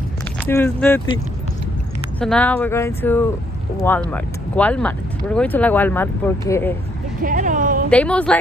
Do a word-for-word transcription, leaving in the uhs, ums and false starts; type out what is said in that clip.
There was nothing. So now we're going to Walmart. Walmart. We're going to la Walmart porque The ghetto. They most likely.